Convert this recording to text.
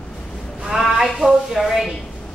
I told you already.